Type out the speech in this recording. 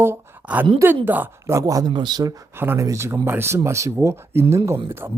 안 된다라고 하는 것을 하나님이 지금 말씀하시고 있는 겁니다.